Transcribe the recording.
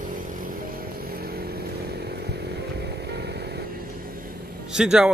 Xin chào.